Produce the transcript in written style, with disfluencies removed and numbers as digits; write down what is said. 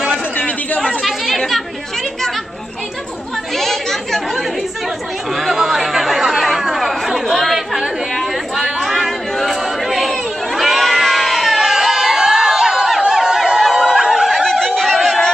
Masuk TV3, masuk TV3. Sherry, come.